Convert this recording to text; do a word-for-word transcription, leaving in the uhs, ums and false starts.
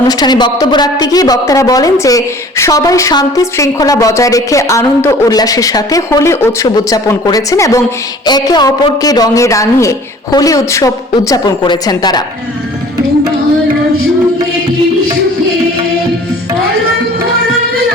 অনুষ্ঠানে বক্তব্য রাখতে গিয়ে বক্তারা বলেন যে সবাই শান্তি শৃঙ্খলা বজায় রেখে আনন্দ উল্লাসের সাথে হোলি উৎসব উদযাপন করেছেন এবং একে অপরকে রঙে রাঙিয়ে হোলি উৎসব উদযাপন করেছেন তারা। তোমার সুখে কি সুখে।